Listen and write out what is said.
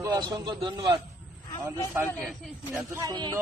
অসংখ্য ধন্যবাদ আমাদের স্যারকে, এত সুন্দর।